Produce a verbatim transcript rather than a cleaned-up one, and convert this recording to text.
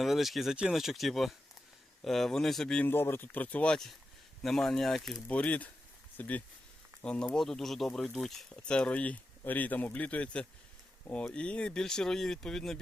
Невеличкий затіночок, типу, е, вони собі їм добре тут працювати, нема ніяких борід, собі вон на воду дуже добре йдуть, а це рої, рій там облітується. О, і більші рої, відповідно,